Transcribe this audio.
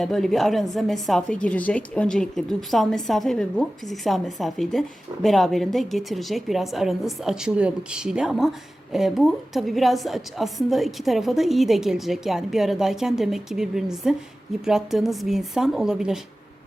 Böyle bir aranıza mesafe girecek. Öncelikle duygusal mesafe ve bu fiziksel mesafeyi de beraberinde getirecek. Biraz aranız açılıyor bu kişiyle ama bu tabii biraz aslında iki tarafa da iyi de gelecek. Yani bir aradayken demek ki birbirinizi yıprattığınız bir insan olabilir.